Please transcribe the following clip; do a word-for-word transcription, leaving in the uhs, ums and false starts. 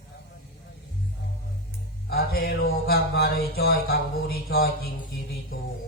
อาเทโลคัมมาได้จ้อยกังบูดีจ้อยจริงจิริโต.